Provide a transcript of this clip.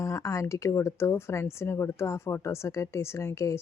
ആൻറ്റിക്ക് കൊടുത്തു, ഫ്രണ്ട്സിന് കൊടുത്തു. ആ ഫോട്ടോസൊക്കെ ടീച്ചർ എനിക്ക് അയച്ചു.